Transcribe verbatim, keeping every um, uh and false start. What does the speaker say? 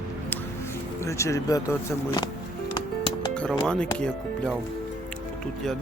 Короче, ребята, оце мій караван, який я купляв. Тут я.